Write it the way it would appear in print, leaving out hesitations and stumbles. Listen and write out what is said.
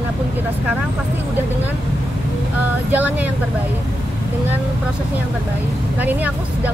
Manapun kita sekarang pasti udah dengan jalannya yang terbaik, dengan prosesnya yang terbaik. Dan ini aku sedang